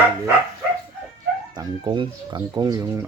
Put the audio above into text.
Sili, tangkong, kangkong yung.